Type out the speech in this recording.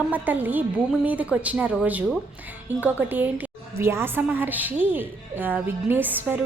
అమ్మ తల్లి భూమి మీదకి వచ్చిన రోజు. ఇంకొకటి ఏంటి, వ్యాస మహర్షి విఘ్నేశ్వరుడు.